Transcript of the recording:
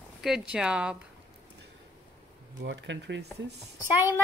Good job. What country is this? China.